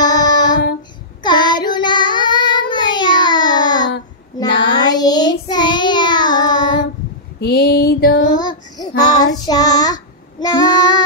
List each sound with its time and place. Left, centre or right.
0.0 s child singing: centre
7.3 s female singing: left
8.4 s child singing: centre